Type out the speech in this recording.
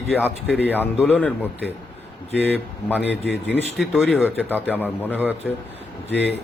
যে আজকের এই আন্দোলনের মধ্যে যে জিনিসটি তৈরি হয়েছে, তাতে আমার মনে হয়েছে যে।